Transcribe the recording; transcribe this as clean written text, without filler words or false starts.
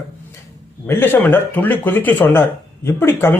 மெல்லிச மன்னர் துள்ளி குதிச்சு சொன்னார், எப்படி கவிஞர்?